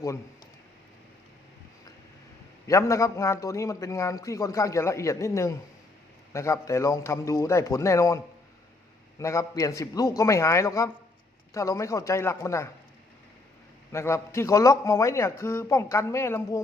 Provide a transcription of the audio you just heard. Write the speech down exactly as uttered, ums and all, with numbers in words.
คน ย้ำนะครับ งานตัวนี้มันเป็นงานที่ค่อนข้างจะละเอียดนิดนึง นะครับ แต่ลองทำดูได้ผลแน่นอน นะครับ เปลี่ยนสิบลูกก็ไม่หายหรอกครับ ถ้าเราไม่เข้าใจหลักมันนะ นะครับ ที่เขาล็อกมาไว้เนี่ยคือป้องกันแม่ลำโพง